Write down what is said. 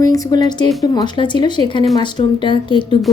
উইংসগুলোর যে একটু মশলা ছিল সেখানে মাশরুমটাকে একটু